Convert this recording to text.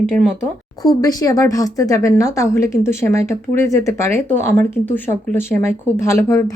মিনিটের মতো। খুব বেশি আবার ভাজতে যাবেন না, তাহলে কিন্তু সেমাইটা পুড়ে যেতে পারে। তো আমার কিন্তু সবগুলো সেমাই খুব ভালোভাবে